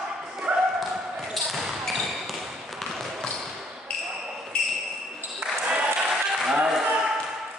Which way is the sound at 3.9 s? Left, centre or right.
Centre.